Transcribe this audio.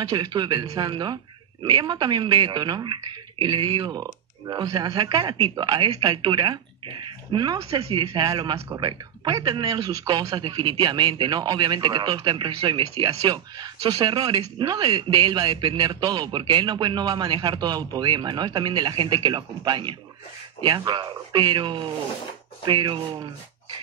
Noche lo estuve pensando, me llamó también Beto, ¿no? Y le digo, o sea, sacar a Tito a esta altura, no sé si será lo más correcto. Puede tener sus cosas definitivamente, ¿no? Obviamente que todo está en proceso de investigación. Sus errores, no de él va a depender todo, porque él no va a manejar todo Autodema, ¿no? Es también de la gente que lo acompaña, ¿ya? Pero.